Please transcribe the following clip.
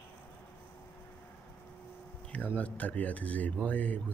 این هم طبیعت زیبایی بود.